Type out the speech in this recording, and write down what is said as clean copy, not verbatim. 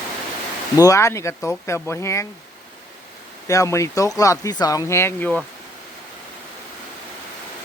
มื้อวานนี่ก็ตกแต่บ่แฮง แต่ว่ามื้อนี้ตกรอบที่สองแฮงอยู่